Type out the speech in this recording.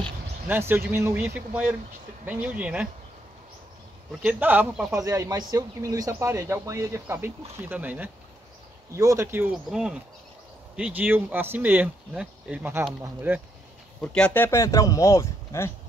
Né? Se eu diminuir, fica o banheiro bem miudinho, né? Porque dava para fazer aí, mas se eu diminuir essa parede, aí o banheiro ia ficar bem curtinho também, né? E outra que o Bruno pediu assim mesmo, né? Ele amarrava a mulher. Porque até para entrar um móvel, né?